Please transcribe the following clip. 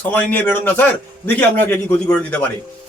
সময় নিয়ে বেরোন না স্যার, দেখি আপনাকে কি ক্ষতি করে দিতে পারে।